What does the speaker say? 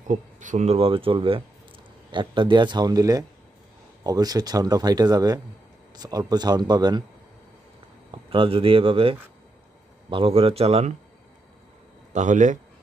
খুব সুন্দরভাবে চলবে। একটা দেওয়া সাউন্ড দিলে অবশ্যই সাউন্ডটা ফাইটে যাবে, অল্প সাউন্ড পাবেন। আপনারা যদি এভাবে ভালো করে চালান তাহলে।